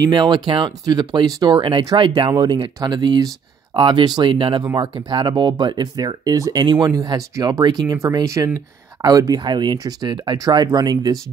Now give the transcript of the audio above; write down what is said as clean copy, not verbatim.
Gmail account through the Play Store, and I tried downloading a ton of these. Obviously, none of them are compatible, but if there is anyone who has jailbreaking information, I would be highly interested. I tried running this